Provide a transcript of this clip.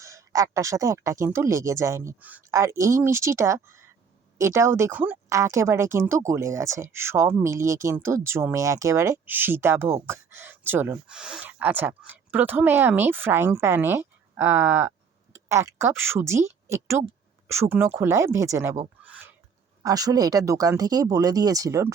একটার সাথে একটা কিন্তু লেগে যায়নি। আর এই মিষ্টিটা এটাও দেখুন একেবারে কিন্তু গলে গেছে। সব মিলিয়ে কিন্তু জমে একেবারে সীতাভোগ। চলুন, আচ্ছা, প্রথমে আমি ফ্রাইং প্যানে 1 কাপ সুজি একটু শুকনো খোলায় ভেজে নেব। আসলে এটা দোকান থেকেই বলে দিয়েছিল।